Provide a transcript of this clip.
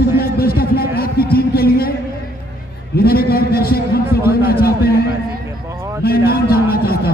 Best of luck आपकी team के लिए। इधर एक और दर्शक हमसे जुड़ना चाहते हैं, मैं नाम जानना चाहता हूँ।